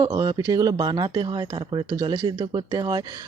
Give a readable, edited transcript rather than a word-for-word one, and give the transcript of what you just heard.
পিঠেগুলো বানাতে হয়, তারপরে তো জলে সিদ্ধ করতে হয়।